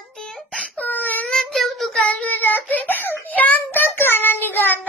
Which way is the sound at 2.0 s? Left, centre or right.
Left.